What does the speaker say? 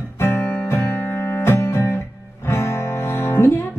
Мне.